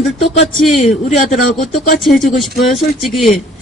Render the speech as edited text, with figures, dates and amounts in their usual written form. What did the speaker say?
똑같이 우리 아들하고 똑같이 해주고 싶어요, 솔직히.